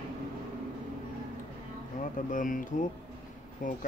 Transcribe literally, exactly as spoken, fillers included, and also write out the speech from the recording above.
Đó, ta bơm thuốc vô.